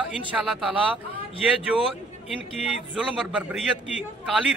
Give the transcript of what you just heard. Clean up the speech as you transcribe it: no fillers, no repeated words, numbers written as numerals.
इंशाअल्लाह ताला ये जो इनकी जुल्म और बर्बरियत की काली।